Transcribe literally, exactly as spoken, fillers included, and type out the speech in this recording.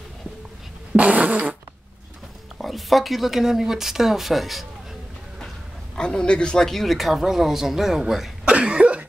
Why the fuck you looking at me with the stale face? I know niggas like you, the Carellos on Lil Way.